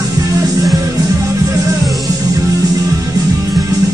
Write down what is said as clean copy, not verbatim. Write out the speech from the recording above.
Can I say I love you?